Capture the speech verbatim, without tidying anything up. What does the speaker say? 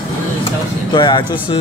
是消闲。对啊，就是。